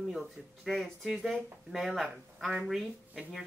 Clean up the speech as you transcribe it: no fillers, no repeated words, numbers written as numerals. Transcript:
MuleTube. Today is Tuesday, May 11th. I'm Reed, and here's